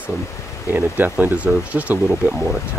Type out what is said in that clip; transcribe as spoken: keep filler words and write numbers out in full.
And it definitely deserves just a little bit more attention.